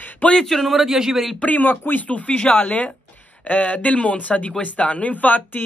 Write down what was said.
Posizione numero 10 per il primo acquisto ufficiale del Monza di quest'anno. Infatti